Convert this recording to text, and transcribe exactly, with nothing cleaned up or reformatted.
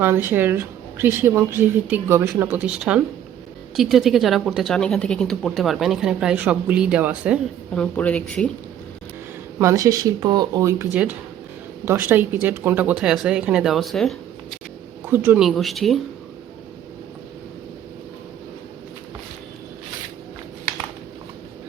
বাংলাদেশের কৃষি এবং কৃষিভিত্তিক গবেষণা প্রতিষ্ঠান। চিত্র থেকে যারা পড়তে চান এখান থেকে কিন্তু পড়তে পারবেন, এখানে প্রায় সবগুলিই দেওয়া আছে, আমি পড়ে দেখছি। বাংলাদেশের শিল্প ও ইপিজেড, দশটা ইপিজেড কোনটা কোথায় আছে এখানে দেওয়া আছে। ক্ষুদ্র নিগোষ্ঠী,